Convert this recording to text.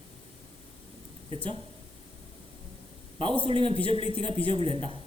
됐죠? 마우스 올리면 visibility가 visible 된다.